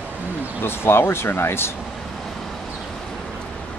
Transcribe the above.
Those flowers are nice.